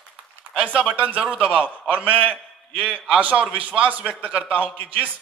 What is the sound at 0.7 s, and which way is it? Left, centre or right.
A man's voice, right.